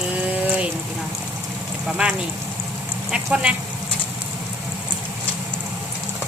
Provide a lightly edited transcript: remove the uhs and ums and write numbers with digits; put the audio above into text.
ยนี่พี่น้อง ประมาณนี้ นะคนนะ